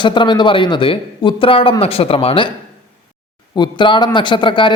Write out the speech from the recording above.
നക്ഷത്രം എന്ന് പറയുന്നത് ഉത്രാടം നക്ഷത്രമാണ്. ഉത്രാടം നക്ഷത്രക്കാരെ